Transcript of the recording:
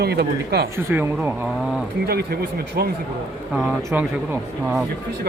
이다 보니까 주소용으로. 아, 동작이 되고 있으면 주황색으로 아, 주황색으로. 아, 이게 표시가.